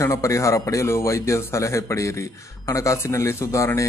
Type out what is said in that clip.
ಪರಿಹಾರ ಪಡೆಯಲು ವೈದ್ಯರ ಸಲಹೆ ಪಡೆಯಿರಿ. ಹಣಕಾಸಿನಲ್ಲಿ ಸುಧಾರಣೆ.